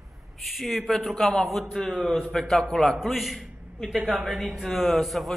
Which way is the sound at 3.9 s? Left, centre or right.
Right.